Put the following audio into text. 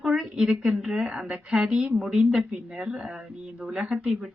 இருக்கின்ற அந்த கரி முடிந்த பின்னர் நீ இந்த உலகத்தை விட்டு.